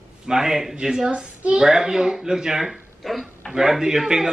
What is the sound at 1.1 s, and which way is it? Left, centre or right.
Speech, right.